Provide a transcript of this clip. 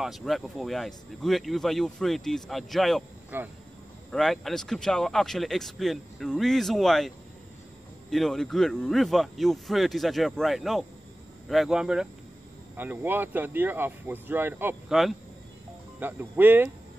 Right before we eyes. The great river Euphrates are dry up. Gone. Right? And the scripture will actually explain the reason why, you know, the great river Euphrates are dry up right now. Right, go on, brother. And the water thereof was dried up. Gone. That the way